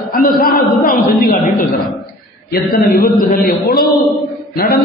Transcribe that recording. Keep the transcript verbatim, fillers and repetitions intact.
அந்த சாகசத்தை அவன் செஞ்சு காட்டிட்டு இருக்கிறான். எத்தனை விபத்துகள் எவ்வளவு நடந்து.